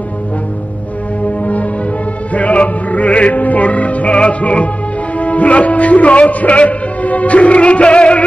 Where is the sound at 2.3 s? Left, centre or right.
Left.